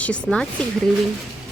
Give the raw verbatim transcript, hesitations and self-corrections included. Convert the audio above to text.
шістнадцять гривень.